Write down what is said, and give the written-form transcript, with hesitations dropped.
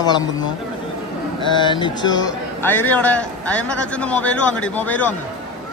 വിളമ്പുന്നു. നിച്ചു ഐറി അവിടെ, ഐറിന്റെ കച്ചൊന്ന് mobile വാങ്ങടി, mobile വാങ്ങ്.